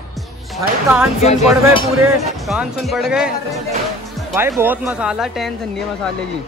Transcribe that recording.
भाई कान सुन पड़ गए पूरे, कान सुन पड़ गए भाई। बहुत मसाला, टेंशन नहीं है मसाले की।